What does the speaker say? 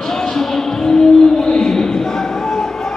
Joshua Uy.